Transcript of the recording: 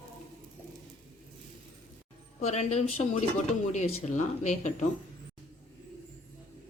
ஒரு 2 நிமிஷம் மூடி போட்டு மூடி வச்சிடலாம், வேகட்டும்.